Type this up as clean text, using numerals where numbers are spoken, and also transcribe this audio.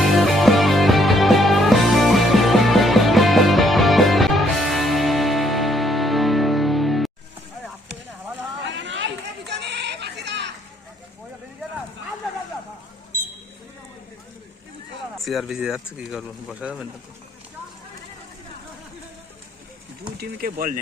Chair ভিজে যাচ্ছে, কি করবো, বসা যাবে না তো। দুই টিমকে বল।